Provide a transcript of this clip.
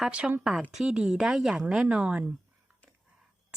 าพช่องปากที่ดีได้อย่างแน่นอน